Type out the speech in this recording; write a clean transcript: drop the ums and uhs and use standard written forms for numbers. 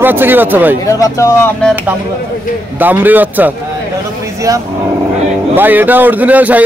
বাচ্চা কি বাচ্চা ভাই? এটার বাচ্চা আপনার দামুর বাচ্চা। দামরি বাচ্চা। এটা হলো ফ্রিজিয়ান। ভাই এটা অরিজিনাল।